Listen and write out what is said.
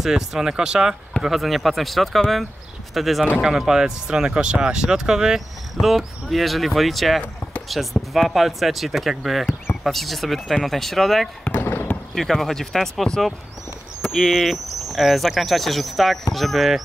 W stronę kosza, wychodzenie palcem środkowym, wtedy zamykamy palec w stronę kosza środkowy lub jeżeli wolicie przez dwa palce, czyli tak jakby patrzycie sobie tutaj na ten środek, piłka wychodzi w ten sposób i zakończacie rzut tak, żeby